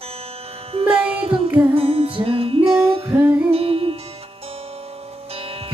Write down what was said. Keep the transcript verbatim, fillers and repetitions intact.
ไม่ต้องการเจอหน้าใคร